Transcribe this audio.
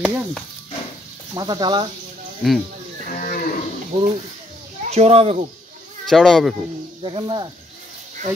মাথা টালা। গরু চওড়া হবে খুব। চওড়া হবে খুব। দেখেন না।